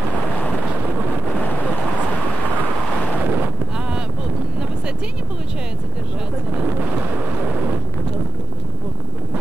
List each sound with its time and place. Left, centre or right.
3.3 s wind noise: right